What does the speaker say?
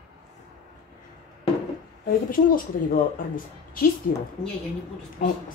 А я тебе почему ложку-то не дала арбуз? Чисти его. Не, я не буду, спасибо.